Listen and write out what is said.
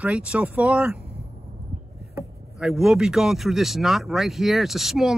Straight so far. I will be going through this knot right here. It's a small